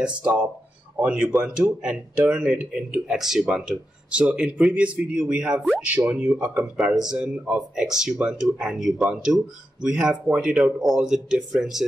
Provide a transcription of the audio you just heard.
Desktop on Ubuntu and turn it into Xubuntu. So in previous video we have shown you a comparison of Xubuntu and Ubuntu. We have pointed out all the differences.